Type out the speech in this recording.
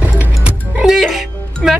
منيح ما.